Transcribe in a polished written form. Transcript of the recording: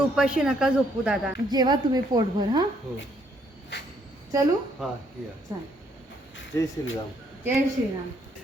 उपाशी नका झोपू दादा, जेवा तुम्ही पोटभर. हा. हो. चलू. हा, या. चल. जय श्रीराम. जय श्रीराम.